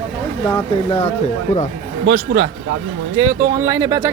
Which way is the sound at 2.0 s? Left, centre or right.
Right.